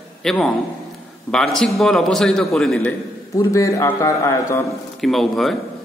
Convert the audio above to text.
এবং বাহ্যিক বল অপসারিত করে নিলে পূর্বের আকার, আয়তন কিংবা উভয়।